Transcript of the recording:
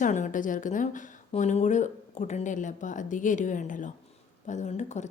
കേട്ടോ ചേർക്കുന്നത്. മോനും കൂടി കൂട്ടേണ്ടതല്ലേ, അപ്പോൾ അധികം എരിവ് വേണ്ടല്ലോ. അപ്പോൾ അതുകൊണ്ട് കുറച്ച്.